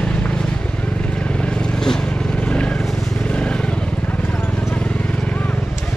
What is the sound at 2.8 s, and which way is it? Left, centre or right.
Vehicle, centre.